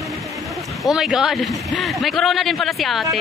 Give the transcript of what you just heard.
Oh my God. May corona din pala si ate.